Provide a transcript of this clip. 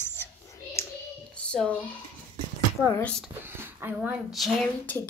So first, I want Jerry to